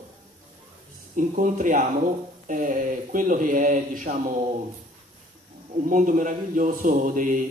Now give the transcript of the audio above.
Incontriamo quello che è, diciamo, un mondo meraviglioso dei